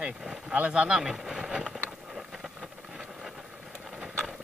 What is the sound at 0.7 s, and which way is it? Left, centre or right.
Speech, centre.